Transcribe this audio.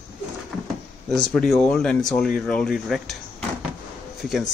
This is pretty old and it's already wrecked. If you can